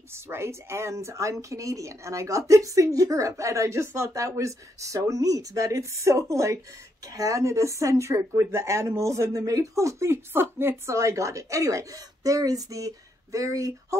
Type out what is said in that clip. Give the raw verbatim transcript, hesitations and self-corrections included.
Right? And I'm Canadian and I got this in Europe, and I just thought that was so neat that it's so like Canada centric with the animals and the maple leaves on it. So I got it. Anyway, there is the very